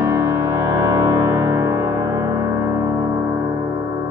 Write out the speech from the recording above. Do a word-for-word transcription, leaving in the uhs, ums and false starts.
(no speech)